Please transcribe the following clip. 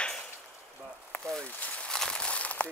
But probably.